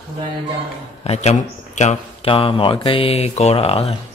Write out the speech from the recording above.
À, cho mỗi cái cô đó ở thôi.